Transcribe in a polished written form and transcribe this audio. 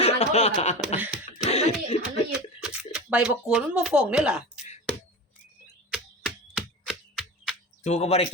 หันมานี่หันมาอีก ใบบักกูดมันบ่ฟงเด้ล่ะ สูก็บ่ได้